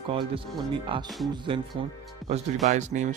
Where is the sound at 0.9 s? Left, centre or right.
Centre.